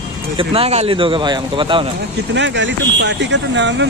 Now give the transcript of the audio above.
कितना गाली दोगे भाई हमको बताओ ना। कितना गाली, तुम पार्टी का तो नाम है।